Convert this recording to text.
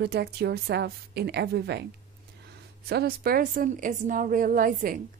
Protect yourself in every way. So this person is now realizing.